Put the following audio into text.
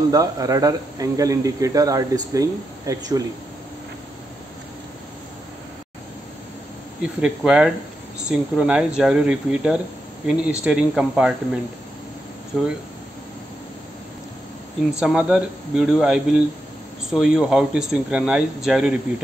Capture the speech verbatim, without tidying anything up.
The rudder angle indicator are displaying actually. If required, synchronize gyro repeater in steering compartment. So in some other video I will show you how to synchronize gyro repeater.